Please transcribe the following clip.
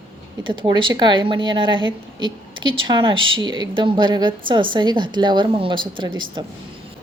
इथं थोडेसे काळे मणी येणार आहेत. इतकी छान अशी एकदम भरगच्च असंही घातल्यावर मंगळसूत्र दिसतं.